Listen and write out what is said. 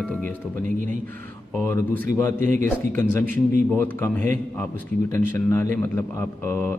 तो गैस तो बनेगी नहीं। और दूसरी बात यह है कि इसकी कंजम्पशन भी बहुत कम है, आप उसकी भी टेंशन ना लें। मतलब आप